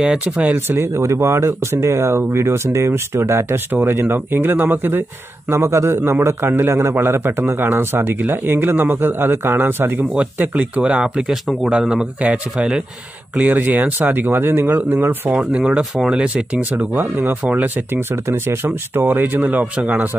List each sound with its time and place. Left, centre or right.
0.0 s a man's voice: centre
0.7 s speech: right
5.5 s a man's voice: right
10.8 s speech: centre
13.4 s a man's voice: right
15.3 s speech: centre
16.7 s a man's voice: right
18.3 s a man's voice: right